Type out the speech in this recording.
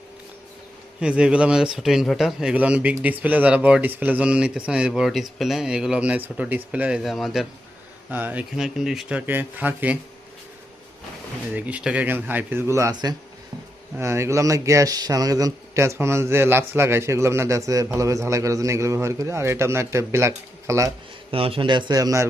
এই যে এগুলো আমাদের ছোটো ইনভার্টার, এগুলো আপনার বিগ ডিসপ্লে, যারা বড় ডিসপ্লের জন্য নিতে চান এই বড় ডিসপ্লে, এগুলো আপনার ছোটো ডিসপ্লে। এই যে আমাদের এখানে কিন্তু স্টকে থাকে, এই যে স্টকে এখানে আইপিএসগুলো আছে। এগুলো আপনার গ্যাস, আমাকে যখন ট্রান্সফরমার যে লাক্স লাগাই সেগুলো আপনার আছে ভালোভাবে ঝালাই করার জন্য এগুলো ব্যবহার করি। আর এটা আপনার একটা ব্ল্যাক কালার, আমার সঙ্গে আছে আপনার।